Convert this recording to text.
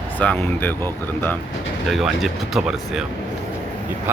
싹 문대고 그런 다음 여기 완전히 붙어버렸어요. 이